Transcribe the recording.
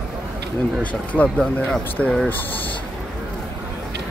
And there's a club down there upstairs.